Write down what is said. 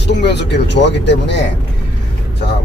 수동 변속기를 좋아하기 때문에 자,